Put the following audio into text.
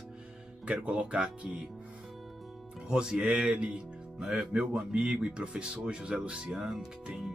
Quero colocar aqui Rosiele, né, meu amigo e professor José Luciano, que tem